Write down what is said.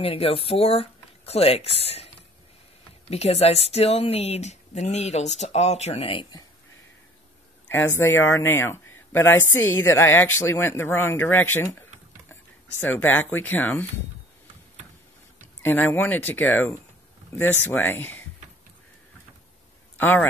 I'm going to go 4 clicks because I still need the needles to alternate as they are now. But I see that I actually went in the wrong direction, so back we come. And I wanted to go this way. All right.